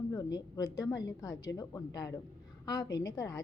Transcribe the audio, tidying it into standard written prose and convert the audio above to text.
లోని వృద్ధ మల్లికార్జునుడు ఉంటాడు. ఆ వెనుక.